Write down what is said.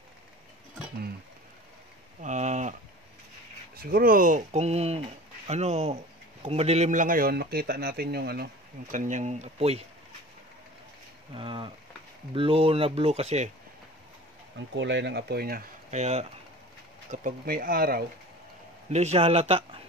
Siguro kung madilim lang ngayon, makita natin yung kanyang apoy. Blue na blue kasi ang kulay ng apoy niya. Kaya kapag may araw, hindi siya halata.